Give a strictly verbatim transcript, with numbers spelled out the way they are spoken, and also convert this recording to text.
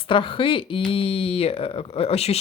Страхи і е, ощущення.